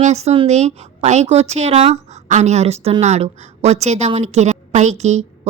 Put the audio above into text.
వేస్తుంది, పైకి వచ్చేరా అని అరుస్తున్నాడు. వచ్చేద్దామని కిరణ్ పైకి.